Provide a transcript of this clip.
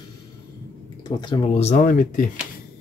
To trebalo zalemiti.